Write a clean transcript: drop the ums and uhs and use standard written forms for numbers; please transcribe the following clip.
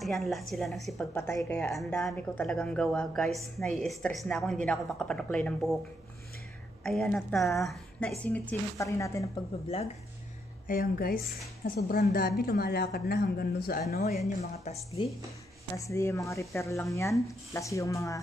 Ayan, lahat sila nagsipagpatay kaya ang dami ko talagang gawa, guys. Nai-stress na ako, hindi na ako makapanuklay ng buhok. Ayan, at naisingit-singit pa rin natin ang pagbablog. Ayan guys, na sobrang dami, lumalakad na hanggang doon sa ano, ayan yung mga tasli. Tasli, yung mga repair lang yan. Plus yung mga